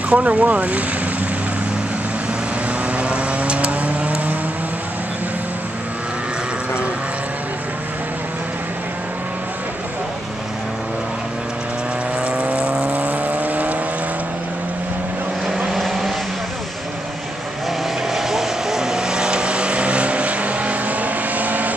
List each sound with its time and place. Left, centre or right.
0.1 s speech: right
3.0 s vehicle: right
12.3 s vehicle: right
15.4 s vehicle: centre
18.1 s vehicle: centre; by 21.7 s right